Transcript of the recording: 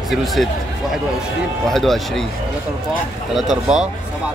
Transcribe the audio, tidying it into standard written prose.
06 21 21 34 34. 7.